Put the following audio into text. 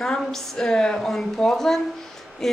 Camps on Povlen.